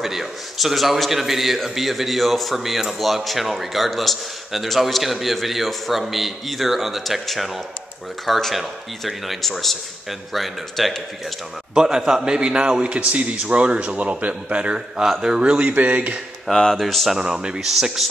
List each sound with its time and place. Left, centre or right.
0.0 s a man's voice: centre
11.7 s a man's voice: centre; by 16.2 s right
16.7 s a man's voice: centre
17.2 s a man's voice: centre